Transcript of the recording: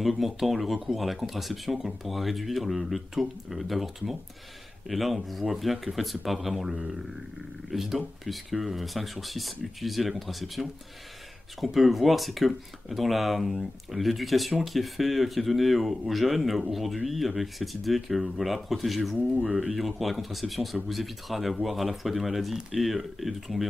Augmentant le recours à la contraception qu'on pourra réduire le taux d'avortement. Et là, on voit bien que en fait, c'est pas vraiment évident, puisque 5 sur 6 utilisaient la contraception. Ce qu'on peut voir, c'est que dans l'éducation qui est donnée aux jeunes aujourd'hui, avec cette idée que voilà, protégez-vous, ayez recours à la contraception, ça vous évitera d'avoir à la fois des maladies et de tomber